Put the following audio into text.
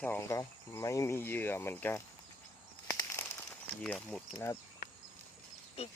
สองก็ไม่มีเหยื่อเหมือนกัน เหยื่อหมุดนะครับ